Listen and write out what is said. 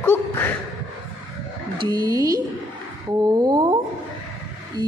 Cook. D O.